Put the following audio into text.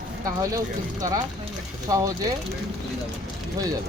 তাহলেও কিন্তু তারা সহজে হয়ে যাবে।